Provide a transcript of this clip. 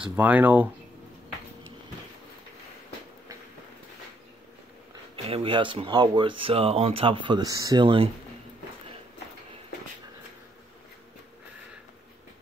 Vinyl. And we have some hardwoods on top for the ceiling.